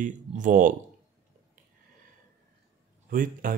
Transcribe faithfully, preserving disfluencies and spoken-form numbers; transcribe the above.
Wall. With a